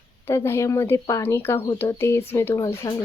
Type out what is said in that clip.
तर दह्यामध्ये पाणी का होतं तेच मी तुम्हाला सांगणार.